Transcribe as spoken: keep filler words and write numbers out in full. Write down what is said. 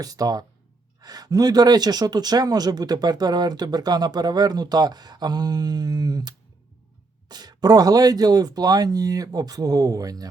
Ось так. Ну і, до речі, що тут ще може бути? Перевернути беркана перевернута. Ем, прогледіли в плані обслуговування.